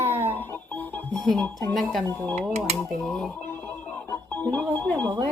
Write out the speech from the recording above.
장난감 줘. 안 돼. 은호가 후려 먹어야.